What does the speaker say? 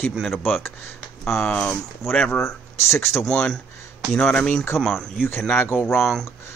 Keeping it a buck. Whatever, 6-1. You know what I mean? Come on. You cannot go wrong.